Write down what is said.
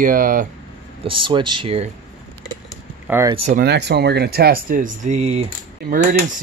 The switch here. All right, so the next one we're gonna test is the emergency.